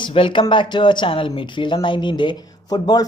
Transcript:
Welcome back to our channel. Midfielder 19-ന്റെ football.